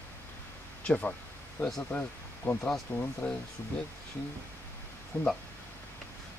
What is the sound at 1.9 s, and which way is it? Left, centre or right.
Speech, left.